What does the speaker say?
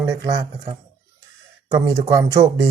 เลขลาดนะครับ ก็มีแต่ความโชคดี